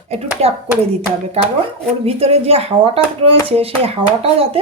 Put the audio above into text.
একটু ট্যাপ করে দিতে হবে, কারণ ওর ভিতরে যে হাওয়াটা রয়েছে সেই হাওয়াটা যাতে।